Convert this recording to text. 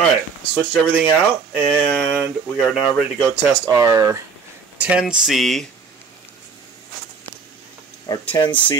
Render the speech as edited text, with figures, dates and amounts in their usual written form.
Alright, switched everything out, and we are now ready to go test our 10C. Our 10C